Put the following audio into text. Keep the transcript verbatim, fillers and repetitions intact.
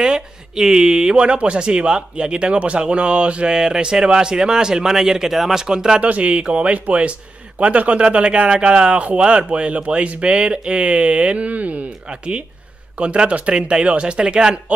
Y bueno, pues así va. Y aquí tengo pues algunos eh, reservas y demás, el manager que te da más contratos y como veis, pues, ¿cuántos contratos le quedan a cada jugador? Pues lo podéis ver en aquí. Contratos treinta y dos, a este le quedan.